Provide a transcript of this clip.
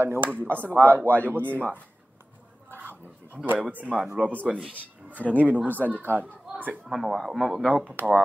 Niho urubyiruko Ase wayobotse Imana? Ubundi wayobotse Imana urabuzwa n'iki? Mvira nk'ibintu buzanye kandi. Se mama wawe, ngaho papa wawe.